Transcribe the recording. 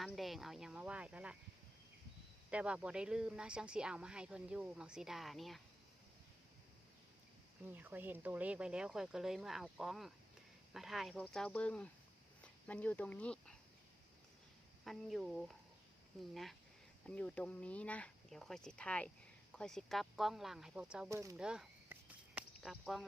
ำแดงเอาหยังมาไหว้แล้วล่ะ แต่ว่าบ่ได้ลืมนะ จั่งสิเอามาให้เพิ่นอยู่ หมากสีดาเนี่ย นี่ข้อยเห็นตัวเลขไว้แล้ว ข้อยก็เลยเมือเอากล้องมาถ่ายพวกเจ้าเบิ่ง มันอยู่ตรงนี้ มันอยู่นี่นะ มันอยู่ตรงนี้นะ เดี๋ยวข้อยสิถ่าย ข้อยสิกลับกล้องหลังให้พวกเจ้าเบิ่งเด้อ กลับกล้อง